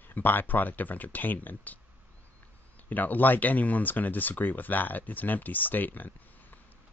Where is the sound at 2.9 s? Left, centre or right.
Left.